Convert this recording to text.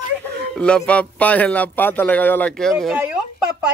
La papaya en la pata le cayó a la Kenia. Le cayó un papaya.